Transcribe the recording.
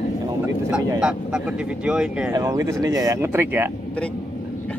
Emang begitu seninya ya. Takut di videoin kayaknya. Emang begitu seninya ya, ngetrik ya. Trik.